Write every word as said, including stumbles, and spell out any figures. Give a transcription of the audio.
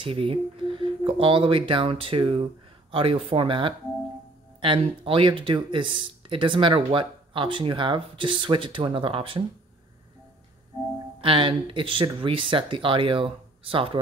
T V, go all the way down to audio format, and all you have to do is, it doesn't matter what option you have, just switch it to another option, and it should reset the audio software.